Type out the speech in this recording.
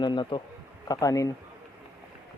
Na to, kakanin.